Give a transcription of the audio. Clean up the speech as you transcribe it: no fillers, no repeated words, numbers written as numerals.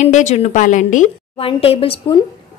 Day జున్ను పాలండి. 1 table spoon.